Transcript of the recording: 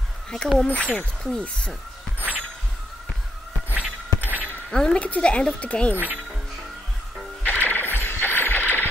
I got one more chance, please. I want to make it to the end of the game.